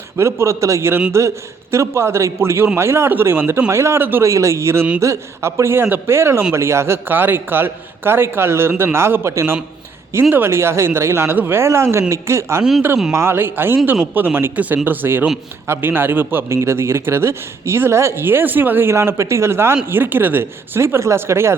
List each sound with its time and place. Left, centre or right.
0.2 s a man's voice: right